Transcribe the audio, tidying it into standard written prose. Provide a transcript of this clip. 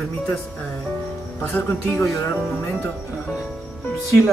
Permitas pasar contigo y orar un momento. Sí.